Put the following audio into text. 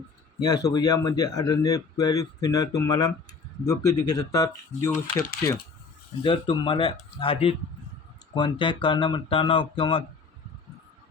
यासोबत यामध्ये आढळणारे पॉलिफिनॉल तुम्हाला डोकेदुखीचा त्रास देऊ शकते. जर तुम्हाला आधीच कोणत्याही कारणामुळे तणाव किंवा.